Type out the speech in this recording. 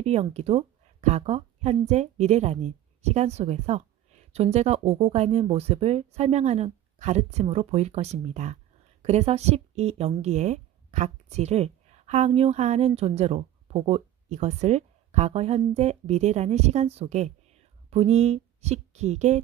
12연기도 과거, 현재, 미래라는 시간 속에서 존재가 오고 가는 모습을 설명하는 가르침으로 보일 것입니다. 그래서 12연기의 각지를 항유하는 존재로 보고 이것을 과거, 현재, 미래라는 시간 속에 분리시키게.